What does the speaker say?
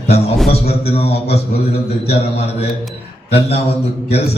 ನಾನು ವಾಪಸ್ ಬರ್ತೀನೋ ವಾಪಸ್ ಬರೋದಿಲ್ಲ ಅಂತ ವಿಚಾರ ಮಾಡಿದೆ. ತನ್ನ ಒಂದು ಕೆಲಸ.